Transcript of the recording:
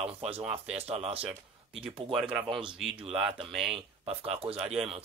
Vamos fazer uma festa lá, certo? Pedir pro Gore gravar uns vídeos lá também, pra ficar coisa ali aí, mano.